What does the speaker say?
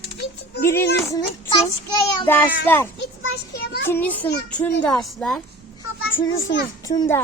Birinci sınıf tüm dersler. İkinci sınıf tüm dersler. Üçüncü sınıf tüm dersler.